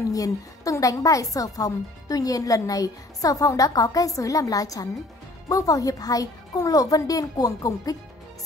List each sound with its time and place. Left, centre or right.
0.1 s a woman's voice: left